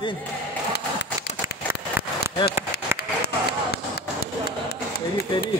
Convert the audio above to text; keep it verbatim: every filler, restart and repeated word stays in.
In. Yes. Steady, steady.